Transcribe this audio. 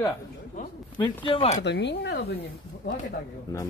めっちゃうまい。ちょっとみんなの分に分けてあげよう。